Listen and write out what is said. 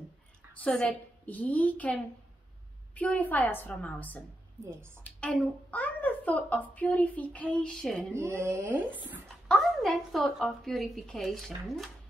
So that he can purify us from our sin. Yes. And on the thought of purification, Yes. on that thought of purification,